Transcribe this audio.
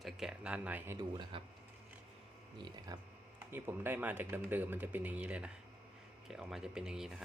จะแกะด้านในให้ดูนะครับ นี่นะครับ นี่ผมได้มาจากเดิมๆมันจะเป็นอย่างนี้เลยนะ แกะออกมาจะเป็นอย่างนี้นะครับ